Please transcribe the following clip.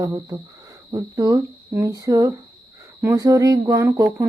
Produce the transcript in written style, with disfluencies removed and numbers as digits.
হতো? উত্তর, মুশরিকগণ কখনো।